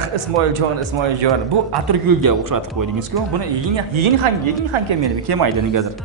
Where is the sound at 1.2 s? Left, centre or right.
Right.